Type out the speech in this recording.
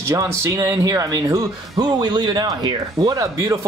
John Cena in here? I mean, who are we leaving out here? What a beautiful